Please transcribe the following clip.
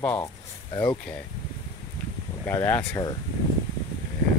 Ball. Okay. Well, that's her.